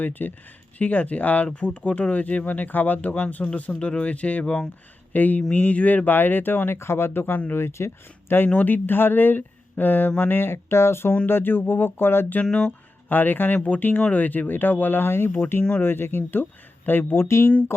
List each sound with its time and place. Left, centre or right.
0.0 s speech: left
5.1 s speech: left
7.6 s speech: left
8.5 s speech: left
11.3 s speech: left
12.5 s speech: left
13.1 s speech: left